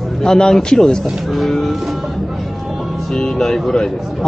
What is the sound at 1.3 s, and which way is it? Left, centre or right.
Music, centre.